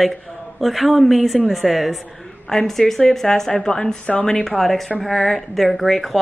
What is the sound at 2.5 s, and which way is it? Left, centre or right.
A woman's voice, centre.